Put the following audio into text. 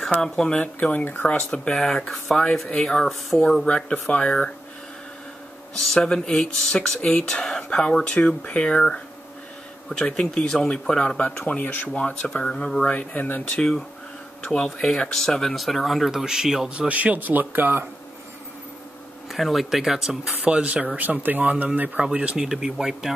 Complement going across the back, 5AR4 rectifier, 7868 power tube pair, which I think these only put out about 20-ish watts if I remember right, and then two 12AX7s that are under those shields. Those shields look kind of like they got some fuzz or something on them. They probably just need to be wiped down.